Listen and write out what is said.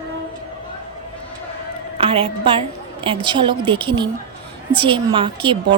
আর একবার এক ঝলক দেখে নিন যে মাকে।